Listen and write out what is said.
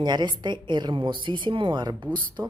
Este hermosísimo arbusto.